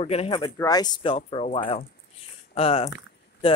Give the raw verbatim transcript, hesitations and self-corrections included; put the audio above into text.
We're gonna have a dry spell for a while. Uh, the